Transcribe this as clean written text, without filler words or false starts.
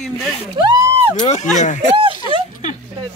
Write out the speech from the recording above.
Yeah.